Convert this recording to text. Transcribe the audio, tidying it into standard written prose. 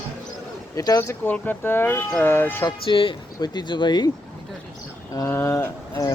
এটা হচ্ছে কলকাতার সবচেয়ে ঐতিহ্যবাহী।